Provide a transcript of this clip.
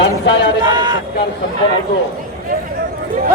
यांचा या ठिकाणी सत्कार संपन्न होतो.